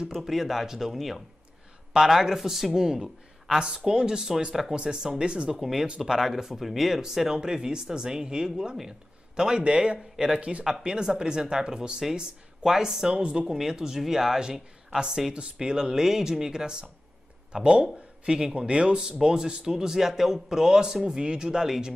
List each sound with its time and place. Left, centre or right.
0.1 s speech: centre
2.2 s speech: centre
5.6 s speech: centre
13.1 s speech: right
13.5 s speech: centre